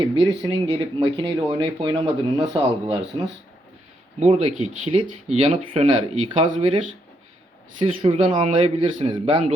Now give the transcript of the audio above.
Birisinin gelip makineyle oynayıp oynamadığını nasıl algılarsınız? Buradaki kilit yanıp söner, ikaz verir. Siz şuradan anlayabilirsiniz. Ben